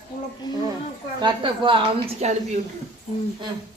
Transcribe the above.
கட்டை போ அமுச்சிக்கு அனுப்பி விட்டுரு.